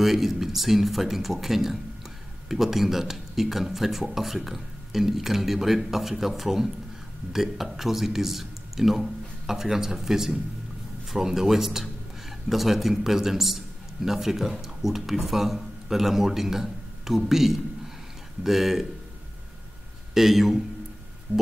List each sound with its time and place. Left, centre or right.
0.0 s speech: centre
20.2 s speech: centre
21.3 s music: right